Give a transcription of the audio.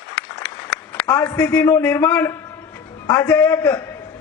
આ સ્થિતિનું નિર્માણ આજે એક